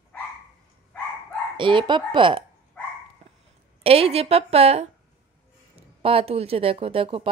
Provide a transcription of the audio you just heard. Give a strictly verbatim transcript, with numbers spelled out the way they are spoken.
এ পাপ্পা, এই যে পাপ্পা, পা তুলছে, দেখো দেখো।